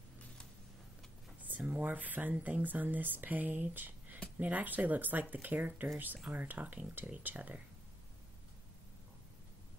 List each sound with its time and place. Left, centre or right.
1.4 s speech: right